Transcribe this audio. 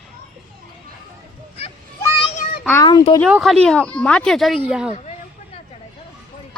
આમ તો જો, ખાલી માથે ચડી ગયા.